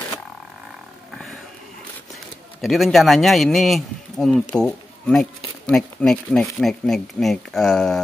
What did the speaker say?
Jadi rencananya ini untuk naik.